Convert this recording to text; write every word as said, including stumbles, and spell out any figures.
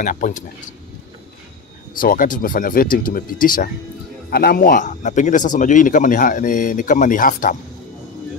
Appointment. So wakati tumefanya vetting, tumepitisha, anaamua. Na pengine sasa, unajua hii ni kama ni, ha- ni, ni kama ni half term.